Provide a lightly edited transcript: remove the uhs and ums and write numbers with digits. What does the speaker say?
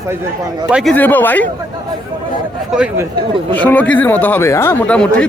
কয় কেজি হইব ভাই? 16 কেজির মতো হবে। হ্যাঁ, মোটামুটি।